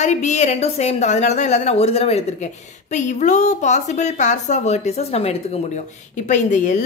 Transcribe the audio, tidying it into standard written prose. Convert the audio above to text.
மாதிரி பிஏ ரெண்டும் சேம் தான். அதனால தான் எல்லாத்தையும் நான் ஒரு தடவை எடுத்திருக்கேன். இப்போ இவ்வளோ possible pairs of vertices நம்ம எடுத்துக்க முடியும். இப்போ இந்த